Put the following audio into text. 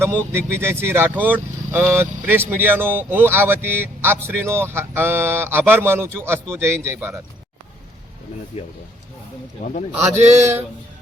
પ્રમુખ દિગ્વિજયસિંહ રાઠોડ, પ્રેસ મીડિયાનો હું આ વતી આપશ્રીનો આભાર માનું છું. અસ્તુ, જય હિન્દ, જય ભારત. તમે નથી આવતા, વાંધો નહીં. આજે.